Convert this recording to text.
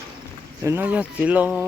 Ntawm no yog txiv los.